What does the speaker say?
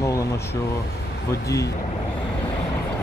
Встановлено, що водій.